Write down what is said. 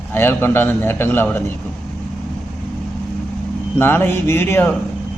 അയാൾക്കുണ്ടാകുന്ന നേട്ടങ്ങൾ അവിടെ നിൽക്കും. നാളെ ഈ വീഡിയോ